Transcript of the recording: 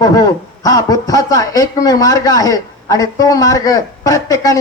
हो, हा बुद्धाचा एकमेव मार्ग आहे आणि तो मार्ग प्रत्येकाने.